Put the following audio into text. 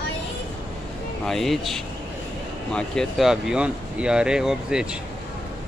Aici, machetă avion IAR 80.